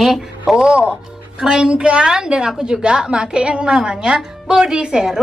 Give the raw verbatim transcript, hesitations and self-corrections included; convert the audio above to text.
Oh, keren kan? Dan aku juga pakai yang namanya body serum.